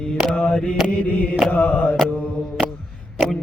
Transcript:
രാരീരാരോ.